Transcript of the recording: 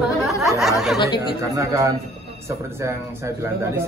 Ya, jadi karena kan seperti yang saya bilang tadi,